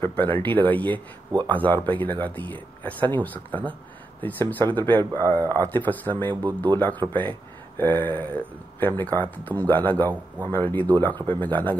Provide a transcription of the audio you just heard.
Penalty लगाई है वो 1000 रुपये की लगा दी है, ऐसा नहीं हो सकता ना। तो जैसे मिसाल के तौर पे आतिफ असलम है, वो 2 लाख रुपए पे हमने कहा था तुम गाना गाओ, वो हमारे लिए 2 लाख रुपए में गाना।